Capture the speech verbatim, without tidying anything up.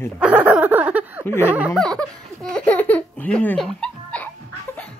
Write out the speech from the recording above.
Who you hitting, homie? Who you hitting, homie?